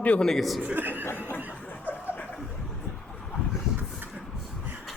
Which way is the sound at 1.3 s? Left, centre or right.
Right.